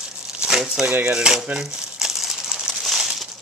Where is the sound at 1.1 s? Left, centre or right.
Centre.